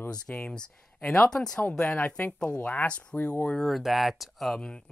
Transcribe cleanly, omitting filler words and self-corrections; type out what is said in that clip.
Those games. And up until then, I think the last pre-order that